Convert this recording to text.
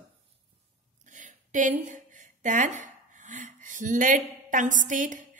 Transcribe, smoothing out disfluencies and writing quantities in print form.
Tin, then lead tungstate.